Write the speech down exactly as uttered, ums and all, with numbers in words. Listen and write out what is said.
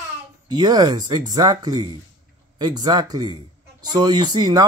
Yes, exactly. Exactly. So you see now.